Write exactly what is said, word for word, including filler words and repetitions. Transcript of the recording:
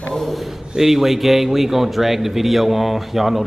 Anyway, gang, we ain't gonna drag the video on. Y'all know.